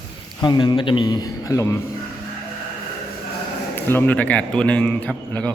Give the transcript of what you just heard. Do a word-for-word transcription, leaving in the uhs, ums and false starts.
ห้องหนึ่งก็จะมีพัดลม พัดลมดูดอากาศตัวหนึ่งครับ แล้วก็